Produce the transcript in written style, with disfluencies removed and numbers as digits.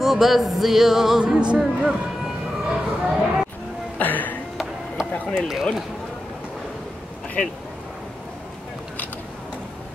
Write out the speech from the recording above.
Ocupación. Sí, señor. Estás con el león. Ángel.